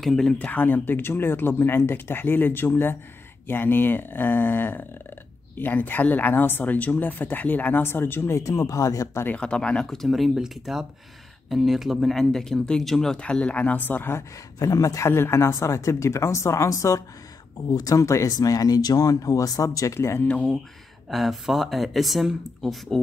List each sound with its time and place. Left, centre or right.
0.0 s speech: centre; by 9.2 s left
9.2 s speech: centre
14.6 s speech: left
20.0 s speech: left
20.2 s speech: centre
21.1 s speech: centre